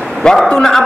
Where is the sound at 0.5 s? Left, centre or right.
Centre.